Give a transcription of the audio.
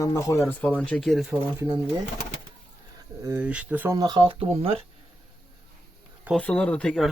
Yanına koyarız falan, çekeriz falan filan diye. İşte sonra kalktı bunlar. Postaları da tekrar.